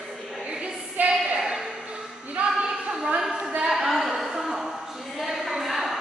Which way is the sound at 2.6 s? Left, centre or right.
Right.